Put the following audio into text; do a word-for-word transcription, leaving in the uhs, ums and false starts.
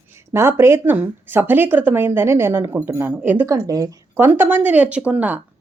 నా ప్రయత్నం సఫలీకృతమైందని నేను అనుకుంటున్నాను. ఎందుకంటే కొంతమంది నేర్చుకున్న.